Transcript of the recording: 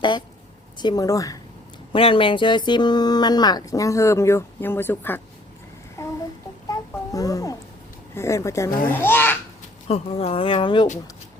แตก ชิมมึงด้วย มื้อนั้นแมงเชยซิมมันหมักยังเฮิมอยู่ยังบ่สุกคัก ให้เอิ้นพอจันมาไหม โอ้โหยังอยู่